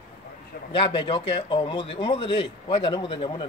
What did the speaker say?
Nyambe njoke o ũmũthĩ. Ũmũthĩ rĩ, kwanja nĩ mũthenya mũnene.